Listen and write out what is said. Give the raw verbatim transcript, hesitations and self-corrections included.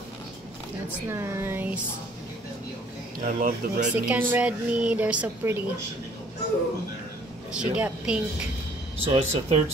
That's nice. I love the red knees. Mexican red knee. They're so pretty. She Yep. got pink. So it's the third.